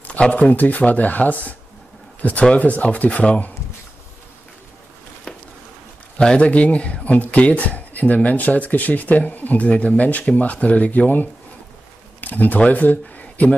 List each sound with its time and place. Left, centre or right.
0.3 s speech: left
6.1 s speech: left